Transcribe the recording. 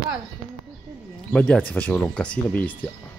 Guarda, sono tutte lì, eh. Ma gli altri facevano un casino bestia.